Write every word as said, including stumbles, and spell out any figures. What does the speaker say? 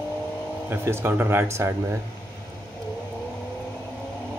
F S counter right side में है।